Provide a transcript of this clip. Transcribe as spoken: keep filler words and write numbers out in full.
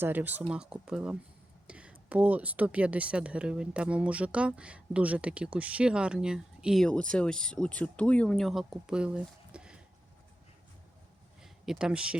В Сумах купила. По сто п'ятдесят гривень. Там у мужика дуже такі кущі гарні. І оце ось у цю тую в нього купили. І там ще.